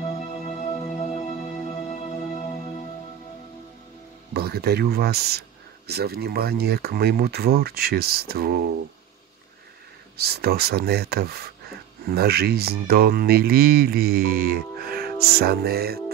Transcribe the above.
Благодарю вас за внимание к моему творчеству. 100 сонетов на жизнь Донны Лилии. Сонет.